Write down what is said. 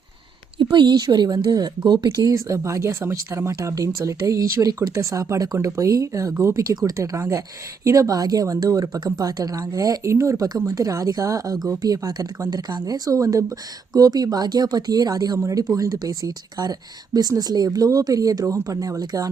இப்போ ஈஸ்வரி வந்து கோபிக்கு பாக்யா சமைச்சு தரமாட்டா அப்படின்னு சொல்லிட்டு ஈஸ்வரி கொடுத்த சாப்பாடை கொண்டு போய் கோபிக்கு கொடுத்துடுறாங்க. இதை பாக்யா வந்து ஒரு பக்கம் பார்த்துடுறாங்க. இன்னொரு பக்கம் வந்து ராதிகா கோபியை பார்க்கறதுக்கு வந்திருக்காங்க. ஸோ வந்து கோபி பாக்யா பற்றியே ராதிகா முன்னாடி புகழ்ந்து பேசிகிட்டு இருக்காரு. பிஸ்னஸில் எவ்வளவோ பெரிய துரோகம் பண்ண அவளுக்கு,